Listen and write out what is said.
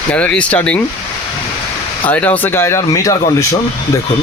গাড়ির স্টার্টিং। আর এটা হচ্ছে গাড়িটার মিটার কন্ডিশন দেখুন।